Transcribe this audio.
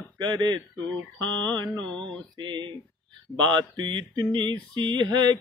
करे तूफानों से। बात इतनी सी है।